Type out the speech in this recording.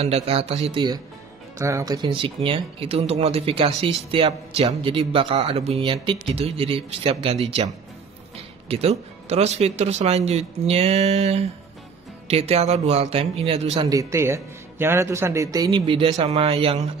Tanda ke atas itu ya. Kalian aktifin sync-nya, itu untuk notifikasi setiap jam. Jadi bakal ada bunyinya tit gitu, jadi setiap ganti jam gitu. Terus fitur selanjutnya DT atau dual time. Ini ada tulisan DT ya. Yang ada tulisan DT ini beda sama yang